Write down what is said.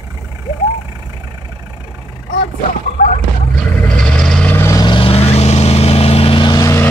O co?